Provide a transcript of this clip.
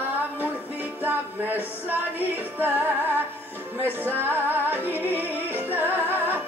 Μου έρθει τα μεσάνυχτα, μεσάνυχτα.